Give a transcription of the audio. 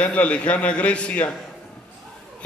En la lejana Grecia.